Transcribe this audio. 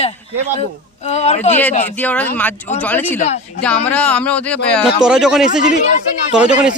দিয়ে দিয়ে ওরা মাছ জলে ছিল, দিয়ে আমরা ওদের না, তোরা যখন এসেছিলি।